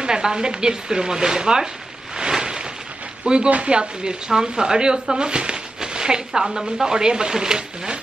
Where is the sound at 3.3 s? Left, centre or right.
Right.